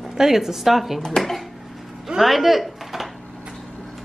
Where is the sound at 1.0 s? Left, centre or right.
Centre.